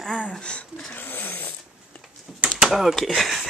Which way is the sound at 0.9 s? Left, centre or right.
Left.